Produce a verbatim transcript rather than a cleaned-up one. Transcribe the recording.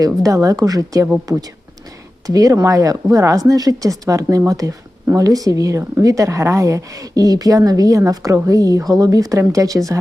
В далеку життєву путь. Твір має виразний життєствердний мотив. Молюсь і вірю, вітер грає, і п'яно віє навкруги, і голубів тремтячі.